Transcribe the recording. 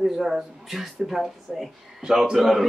Is what I was just about to say. Shout out to Etta.